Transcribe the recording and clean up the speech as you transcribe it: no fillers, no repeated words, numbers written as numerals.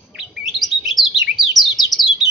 (no speech)